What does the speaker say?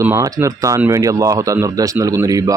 മാറ്റി നിർത്താൻ വേണ്ടി അള്ളാഹു താല നിർദ്ദേശം നൽകുന്ന ഒരു വിഭാഗം.